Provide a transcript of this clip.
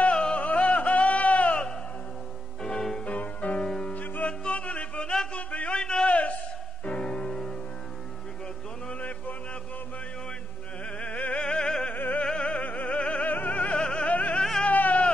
שפטונו לפניך ביוינס, שפטונו לפניך ביוינס.